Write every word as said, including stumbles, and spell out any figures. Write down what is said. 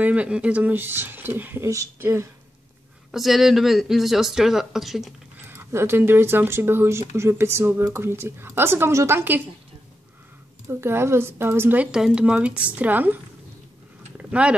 Je tam ještě, ještě... Asi jeden domek mě začal střílet a, a třetí. A ten druhý tam příběhu už, už mi picnul v brokovnici. Ale sem kam můžou tanky. Tak já, vez, já vezmu tady ten, to má víc stran. No.